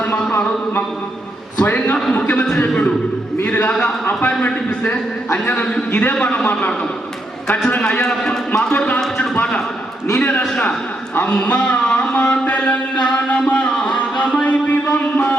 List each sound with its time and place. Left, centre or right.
0.0 s a man's voice: centre
1.5 s a man's voice: centre
7.7 s a man's voice: left
8.0 s speech: centre
9.0 s a sound: centre
9.3 s a sound: centre
10.2 s a man's voice: centre
13.5 s music: centre